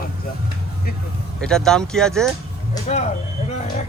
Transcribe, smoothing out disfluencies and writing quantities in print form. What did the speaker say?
এটার দাম কি আছে? এটা।